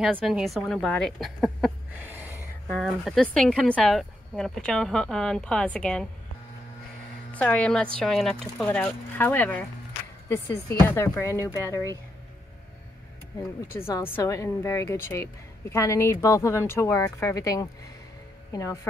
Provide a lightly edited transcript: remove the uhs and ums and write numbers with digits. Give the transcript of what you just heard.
Husband, he's the one who bought it. But this thing comes out. I'm gonna put you on pause again. Sorry, I'm not strong enough to pull it out. However, this is the other brand new battery, and which is also in very good shape. You kind of need both of them to work for everything, you know, for